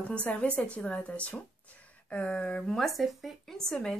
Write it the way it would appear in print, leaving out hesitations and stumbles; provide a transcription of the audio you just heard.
Conserver cette hydratation. Moi, ça fait une semaine.